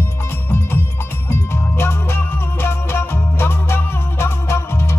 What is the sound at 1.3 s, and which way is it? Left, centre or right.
Music, left.